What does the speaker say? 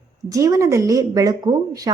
ಜೀವನದಲ್ಲಿ ಬೆಳಕು.